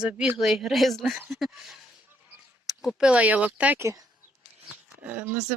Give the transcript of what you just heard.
Забігли і гризли. Купила я в аптеки.